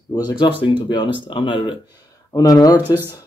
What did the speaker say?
It was exhausting, to be honest. I'm not an artist.